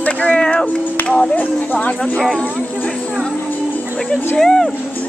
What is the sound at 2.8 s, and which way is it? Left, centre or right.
Vehicle, centre.